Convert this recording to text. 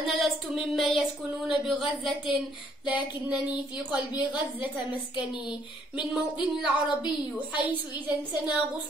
أنا لست ممن يسكنون بغزة، لكنني في قلب غزة مسكني، من موطني العربي حيث إذا انثنى غصن.